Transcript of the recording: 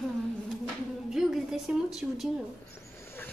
Viu? Gritei sem motivo de novo.